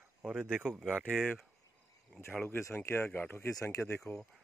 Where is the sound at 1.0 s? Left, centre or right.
Left.